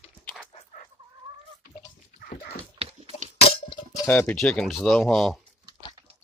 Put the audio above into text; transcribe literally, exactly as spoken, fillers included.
Happy chickens though, huh?